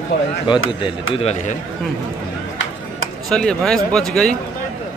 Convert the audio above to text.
बहुत दूध दे, दूध वाली है। चलिए भैंस बच गई।